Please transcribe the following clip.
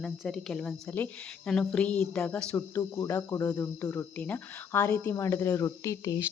ಒಂದೊಂದು ಸರಿ ಕೆಲವೊಂದು ಸಲ ನಾನು ಫ್ರೀ ಇದ್ದಾಗ ಸುಟ್ಟು ಕೂಡ ಕೊಡೋದುಂಟು ರೊಟ್ಟಿನ. ಆ ರೀತಿ ಮಾಡಿದ್ರೆ ರೊಟ್ಟಿ ಟೇಸ್ಟ್.